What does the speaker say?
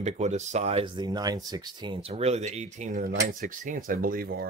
Ubiquitous size, the 9/16. And really the 18 and the 9/16, I believe, are